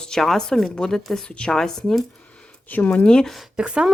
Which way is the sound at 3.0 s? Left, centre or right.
Left.